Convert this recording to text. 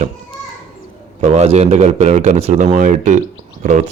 പ്രവാചകന്റെ കൽപ്പനകൾക്കനുസൃതമായിട്ട്.